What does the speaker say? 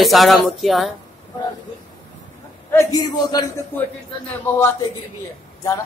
सारा मुखिया है। गिरबो कर के कोई टेंशन नहीं, महुआते गिरबी है जाना।